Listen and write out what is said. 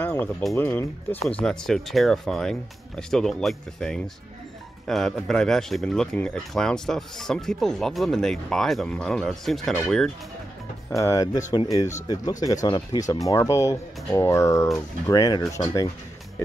With a balloon. This one's not so terrifying. I still don't like the things. But I've actually been looking at clown stuff. Some people love them and they buy them. I don't know. It seems kind of weird. This one is, it looks like it's on a piece of marble or granite or something.